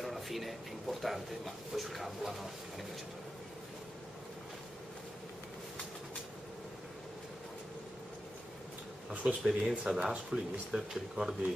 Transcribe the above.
Alla fine è importante, ma poi sul campo vanno i calciatori. La sua esperienza ad Ascoli, mister, che ricordi?